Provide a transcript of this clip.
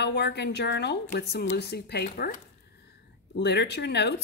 Work and journal with some Lucy paper, literature notes.